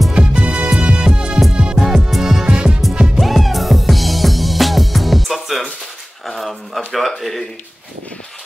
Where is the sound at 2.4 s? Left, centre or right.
Right.